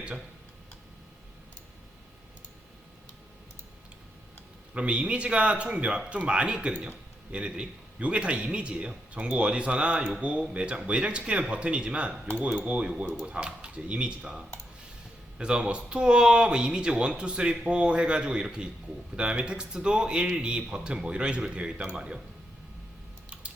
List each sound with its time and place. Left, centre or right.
4.7 s a man's voice: right
23.3 s typing: right